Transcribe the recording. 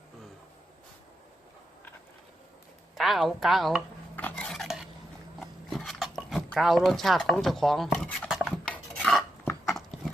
กะเอา กะเอา กะเอารสชาติของเจ้าของ